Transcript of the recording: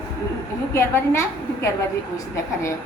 রুকিয়ার বাড়ি না, রুকিয়ার বাড়ি হয়েছে দেখারে।